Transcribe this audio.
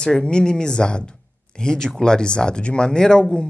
Ser minimizado, ridicularizado de maneira alguma.